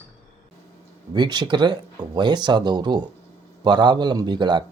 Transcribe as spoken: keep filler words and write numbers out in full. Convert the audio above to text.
ವೀಕ್ಷಕರೇ, ವಯಸ್ಸಾದವರು ಪರಾವಲಂಬಿಗಳಾಗ್ತಾರೆ.